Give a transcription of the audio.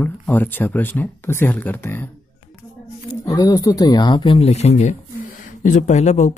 और अच्छा प्रश्न है, तो इसे हल करते हैं। ओके दोस्तों, तो यहाँ पे हम लिखेंगे ये जो पहला बहुपद।